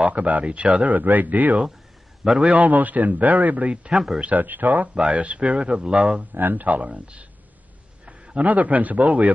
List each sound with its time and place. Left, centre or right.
0.1 s a man's voice: right
4.2 s a man's voice: right
4.9 s speech: right
6.3 s a man's voice: right